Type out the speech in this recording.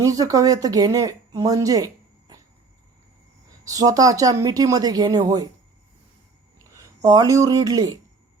निजकवेत घेणे म्हणजे स्वतःच्या मिठीमध्ये घेणे होय. Olive Ridley.